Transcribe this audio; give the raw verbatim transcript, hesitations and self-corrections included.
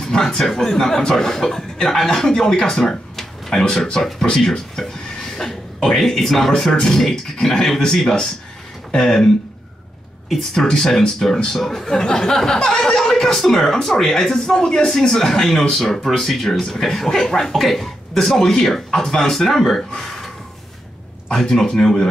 Matter. Well, no, I'm sorry. But, you know, I'm, I'm the only customer. I know, sir. Sorry. Procedures. Okay, it's number thirty-eight. Can I have the sea bus? Um, it's thirty-seven's turn, sir. But I'm the only customer. I'm sorry. I, there's nobody else since. I know, sir. Procedures. Okay. Okay, right. Okay. There's nobody here. Advance the number. I do not know whether